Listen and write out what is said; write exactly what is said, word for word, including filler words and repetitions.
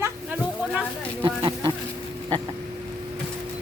Naloko na.